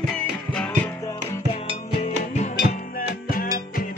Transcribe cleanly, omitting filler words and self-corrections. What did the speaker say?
Ng damdamin, huwag na natin.